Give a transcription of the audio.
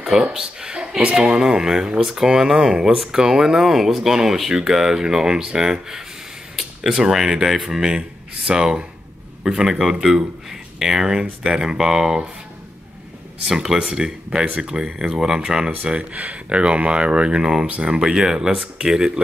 Cups. What's going on, man? What's going on? What's going on? What's going on with you guys? You know what I'm saying? It's a rainy day for me, so we're finna go do errands that involve simplicity, basically, is what I'm trying to say. There go Myra, you know what I'm saying? But yeah, let's get it.